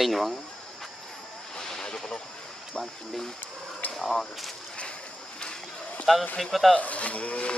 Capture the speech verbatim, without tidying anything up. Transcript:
ហ្មង បានពីលីល្អ តាមឃើញគាត់ទៅ។